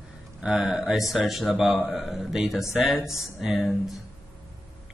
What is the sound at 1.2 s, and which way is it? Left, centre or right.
A man's voice, centre.